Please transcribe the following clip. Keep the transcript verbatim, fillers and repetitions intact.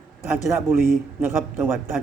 กาญจนบุรีนะครับ จังหวัดกาญ